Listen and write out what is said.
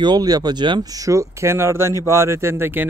Yol yapacağım. Şu kenardan ibareten de gene.